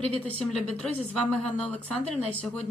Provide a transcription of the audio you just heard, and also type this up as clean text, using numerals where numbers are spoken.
Привіт усім, любі друзі! З вами Ганна Олександрівна, і сьогодні